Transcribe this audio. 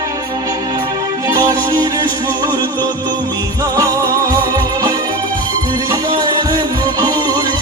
বাঁশির সুর তো তুমি নও, হৃদয়ের নুপুর।